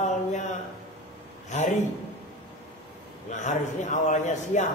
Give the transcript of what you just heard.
Awalnya hari, nah hari ini awalnya siang.